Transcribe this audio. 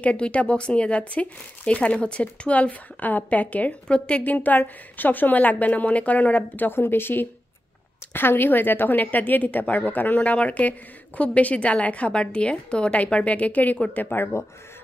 দুইটা বক্স নিয়ে যাচ্ছি। এখানে হচ্ছে 12 প্যাকের। প্রত্যেক দিন তো আর সব সময় লাগবে না, মনে করেন ওরা যখন বেশি হাংরি হয়ে যায় তখন একটা দিয়ে দিতে পারবো, কারণ ওরা আমাকে খুব বেশি জ্বালায় খাবার দিয়ে, তো ডাইপার ব্যাগে ক্যারি করতে পারবো।